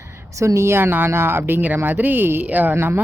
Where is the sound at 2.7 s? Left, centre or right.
Right.